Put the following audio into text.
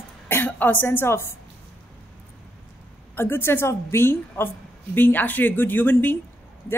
A good sense of being actually a good human being.